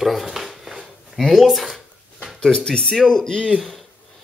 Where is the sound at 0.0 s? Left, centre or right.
Centre.